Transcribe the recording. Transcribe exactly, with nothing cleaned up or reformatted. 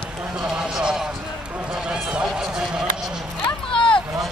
Unserer Mannschaft unsere beste Leistung wünschen.